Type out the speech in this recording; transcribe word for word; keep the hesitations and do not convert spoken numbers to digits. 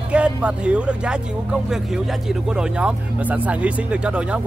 Kết và hiểu được giá trị của công việc, hiểu giá trị được của đội nhóm và sẵn sàng hy sinh được cho đội nhóm.